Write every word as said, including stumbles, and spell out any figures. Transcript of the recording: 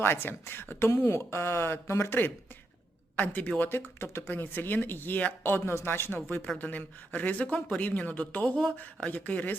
Тому е, номер три. Антибіотик, тобто пеніцилін, є однозначно виправданим ризиком порівняно до того, який ризик.